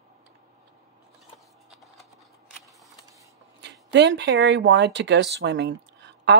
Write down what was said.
Then Perry wanted to go swimming. I